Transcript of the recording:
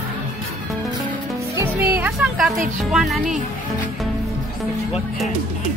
Excuse me, asan cottage 1 ani? What?